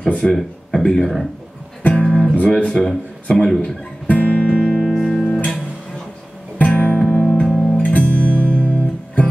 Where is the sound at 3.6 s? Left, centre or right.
Left.